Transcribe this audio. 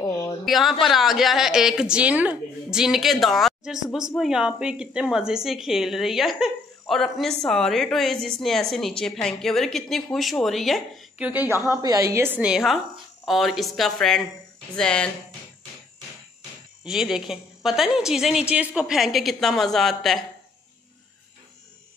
और यहाँ पर आ गया है एक जिन, जिन के दांत। सुबह सुबह यहाँ पे कितने मज़े से खेल रही है और अपने सारे टॉयज इसने ऐसे नीचे फेंके हुए, कितनी खुश हो रही है क्योंकि यहाँ पे आई है स्नेहा और इसका फ्रेंड जैन। ये देखें, पता नहीं चीज़ें नीचे इसको फेंक के कितना मज़ा आता है।